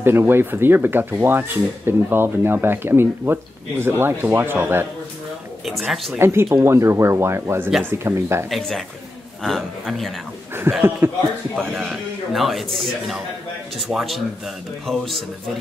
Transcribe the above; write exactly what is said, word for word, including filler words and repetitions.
Been away for the year, but got to watch and been involved and now back. I mean, what was it like to watch all that? It's actually... And people wonder where Wyatt was and yeah, is he coming back? Exactly. Um, I'm here now. I'm back. But uh, no, it's, you know, just watching the, the posts and the videos.